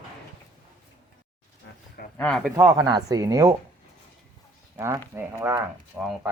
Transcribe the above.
เป็นท่อขนาด 4 นิ้ว นะนี่ข้างล่างมองไป